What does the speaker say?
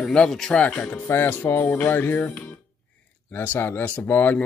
Another track I could fast forward right here. And that's the volume.